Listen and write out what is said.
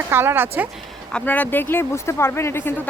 Colour আছে, আপনারা দেখলেই বুঝতে পারবেন এটা কিন্তু।